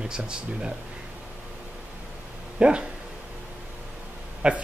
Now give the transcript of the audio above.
Makes sense to do that. Yeah. I